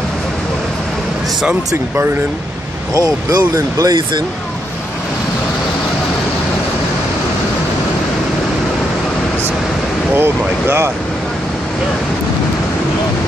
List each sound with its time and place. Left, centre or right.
2.9 s speech: right
10.1 s speech: right